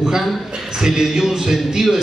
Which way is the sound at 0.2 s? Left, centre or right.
Centre.